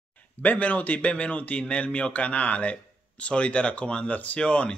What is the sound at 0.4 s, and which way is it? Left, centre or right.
Speech, left.